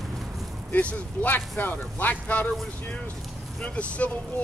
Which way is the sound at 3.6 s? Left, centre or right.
Left.